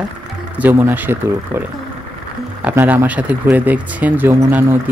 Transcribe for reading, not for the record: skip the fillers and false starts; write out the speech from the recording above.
যমুনা সেতুর উপরে। আপনারা আমার সাথে ঘুরে দেখছেন যমুনা নদী।